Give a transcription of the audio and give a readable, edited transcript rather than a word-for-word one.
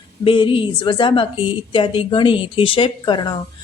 बेरीज, वजाबाकी इत्यादी गणित, हिशेब करणं.